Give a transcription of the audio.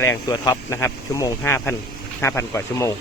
แรงตัวท็อปนะครับ ชั่วโมง 5,000 5,000 กว่าชั่วโมง